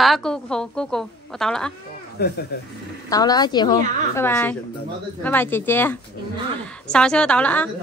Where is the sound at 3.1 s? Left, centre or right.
Centre.